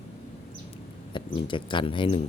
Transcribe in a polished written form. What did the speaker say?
แอดมินจะกันให้